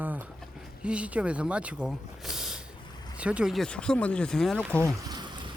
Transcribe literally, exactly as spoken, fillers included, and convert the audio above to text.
이 시점에서 마치고 저쪽 이제 숙소 먼저 정해놓고.